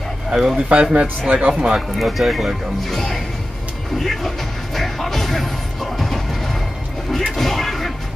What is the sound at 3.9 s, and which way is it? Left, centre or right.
Music, centre.